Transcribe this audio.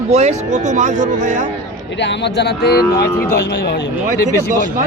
বয়স কত মাস ধরবো ভাইয়া? এটা আমার জানাতে 9 থেকে 10 মাস বয়স হবে। এটা 9 থেকে 10 বেশি বয়স। মাস।